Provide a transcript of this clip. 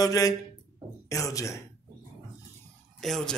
LJ? LJ. LJ.